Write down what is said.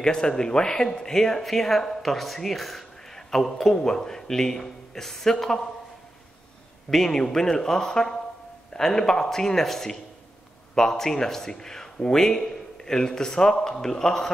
الجسد الواحد هي فيها ترسيخ أو قوة للثقة بيني وبين الآخر، أن بعطيه نفسي والتصاق بالآخر.